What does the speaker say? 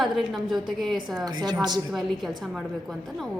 ಅದರಲ್ಲಿ ನಮ್ಮ ಜೊತೆಗೆ ಸಹಭಾಗಿತ್ವದಲ್ಲಿ ಕೆಲಸ ಮಾಡಬೇಕು ಅಂತ ನಾವು.